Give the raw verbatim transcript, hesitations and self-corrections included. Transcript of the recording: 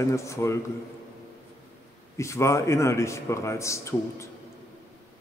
Folge. Ich war innerlich bereits tot.